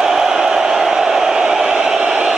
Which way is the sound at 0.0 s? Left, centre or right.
Centre.